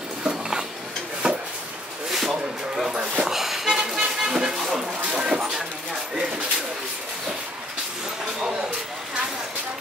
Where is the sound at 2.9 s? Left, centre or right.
Right.